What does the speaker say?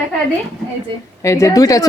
দেখাই দিই, এই যে এই যে দুইটা।